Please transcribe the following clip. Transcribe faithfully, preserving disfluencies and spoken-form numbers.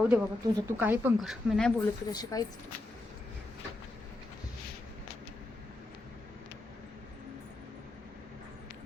दे बाबा, तुझं तू काही पण कर, मी नाही बोलत तुझ्याशी काहीच.